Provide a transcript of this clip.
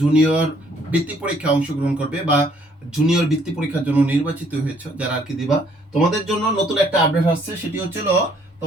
Junior বৃত্তি পরীক্ষা অংশগ্রহণ করবে বা জুনিয়র বৃত্তি পরীক্ষার জন্য নির্বাচিত হয়েছে যারা আর কি দিবা, তোমাদের জন্য নতুন একটা আপডেট আসছে। সেটি হচ্ছিল